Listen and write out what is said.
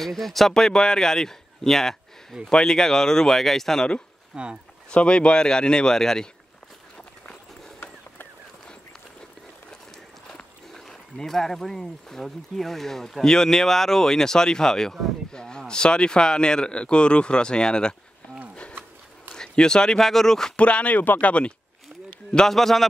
सबै बयरघारी यहाँ पहिलेका घरहरू भएका स्थानहरू सबै बयरघारी नै बयरघारी। नेवारो पनि हो कि के हो यो? यो नेवारो होइन, सरिफा हो। यो सरिफा नेरको रुख रहेछ यहाँनिर। यो सरिफाको रुख पुरानै हो पक्का पनि, 10 वर्षभन्दा।